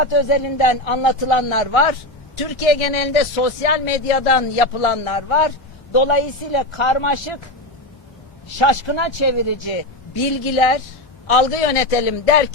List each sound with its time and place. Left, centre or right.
0.0 s a man's voice: left
8.5 s speech: left
10.4 s a man's voice: left